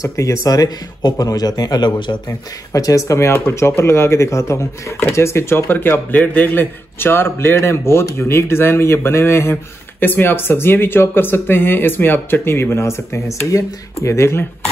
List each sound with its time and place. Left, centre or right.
0.0 s a man's voice: left
2.7 s speech: left